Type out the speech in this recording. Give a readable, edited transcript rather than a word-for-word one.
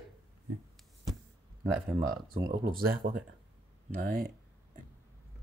Lại phải mở dùng ốc lục giác quá ạ. Đấy.